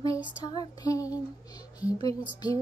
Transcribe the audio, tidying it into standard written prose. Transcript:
Erased our pain. He brings beauty.